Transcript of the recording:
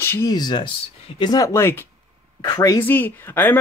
Jesus. Isn't that, like, crazy?